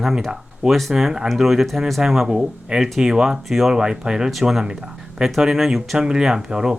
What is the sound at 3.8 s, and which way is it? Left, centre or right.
Speech, centre.